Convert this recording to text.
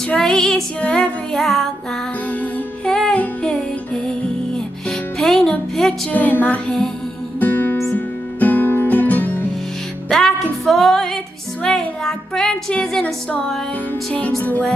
Trace your every outline, hey, hey, hey. Paint a picture in my hands. Back and forth we sway like branches in a storm. Change the weather.